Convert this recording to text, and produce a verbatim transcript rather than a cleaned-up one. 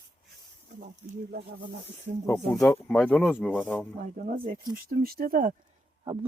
Allah bilirler havalar ısındığı zaman. Bak burada maydanoz mu var abi? Maydanoz ekmiştim işte de. Ha, bu.